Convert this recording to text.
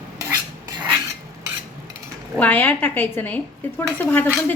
वाया टाकायचं नाही ते थोडंसं भात आपण.